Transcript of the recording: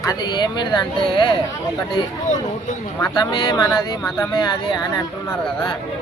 అది ఏమిటంటే ఒకటి మతమే మనది, మతమే అది అని అంటున్నారు కదా.